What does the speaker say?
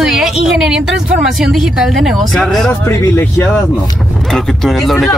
Estudié Ingeniería en Transformación Digital de Negocios. Carreras privilegiadas, no. Creo que tú eres la única.